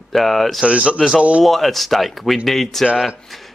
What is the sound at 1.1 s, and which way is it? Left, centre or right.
Speech, right.